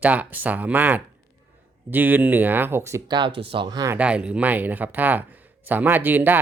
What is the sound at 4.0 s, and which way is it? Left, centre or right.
Speech, centre.